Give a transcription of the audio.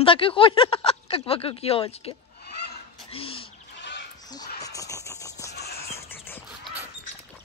Так и ходит, как вокруг елочки.